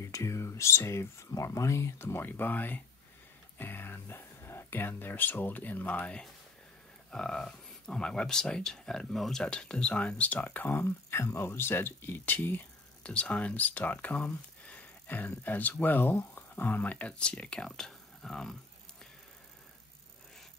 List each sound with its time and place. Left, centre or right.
0.0 s speech: left; by 18.6 s centre